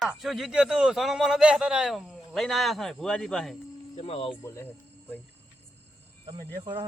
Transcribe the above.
શું જીત્યો તું? સોનો મોનો બે તને લઈને આયા છો ભુવાજી પાસે. શેમાં આવું બોલે હે ભાઈ? તમે દેખો રહો.